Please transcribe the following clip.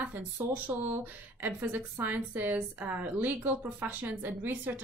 And social and physics sciences, legal professions, and research.